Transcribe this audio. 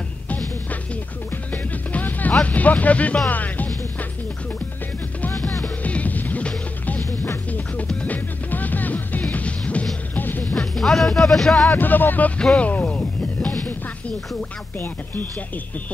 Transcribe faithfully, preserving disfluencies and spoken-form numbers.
Every posse and crew. And fuck every man. Every posse and crew. Every posse and crew. Every posse and crew. And another shout out to the Monmouth crew. Every posse and crew out there. The future is before.